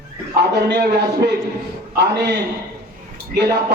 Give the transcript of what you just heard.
आदरणीय व्यासपीठ आणि गेल्या.